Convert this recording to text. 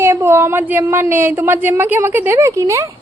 নেবো, আমার জেম্মা নেই। তোমার জেম্মা কি আমাকে দেবে কিনে?